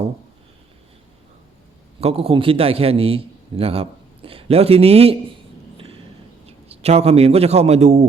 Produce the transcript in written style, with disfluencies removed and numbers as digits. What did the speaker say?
เขาก็คงคิดได้แค่นี้นะครับ แล้วทีนี้ ชาวเขมรก็จะเข้ามาดู